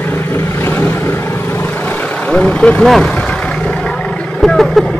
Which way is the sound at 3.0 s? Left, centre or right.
Centre.